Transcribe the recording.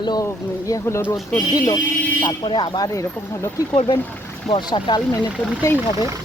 ইয়ে হলো, রোদ টোদ দিল, তারপরে আবার এরকম হলো। কি করবেন, বর্ষাকাল মেনে তো নিতেই হবে।